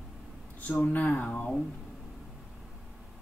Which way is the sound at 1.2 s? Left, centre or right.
Left.